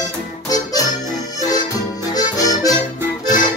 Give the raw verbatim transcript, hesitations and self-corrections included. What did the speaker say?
(no speech)